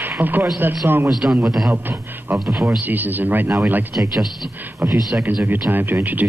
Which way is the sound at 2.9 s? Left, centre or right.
Right.